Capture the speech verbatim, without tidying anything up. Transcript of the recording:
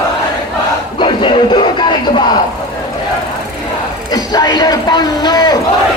গর্জে উঠুক আরেকবার। ইসরায়েলের পণ্য।